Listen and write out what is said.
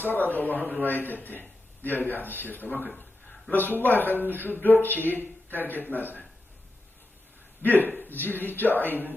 Radıyallahu anh rivayet etti. Diğer bir hadis-i şerifte bakın. Resulullah Efendimiz şu dört şeyi terk etmezdi. Bir, Zilhicce ayının